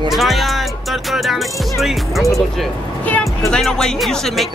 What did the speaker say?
John 33rd down the street, I'm gonna go to jail. Cause ain't no way you should make.